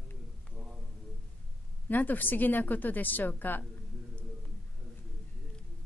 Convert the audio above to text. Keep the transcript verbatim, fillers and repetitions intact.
なんと不思議なことでしょうか。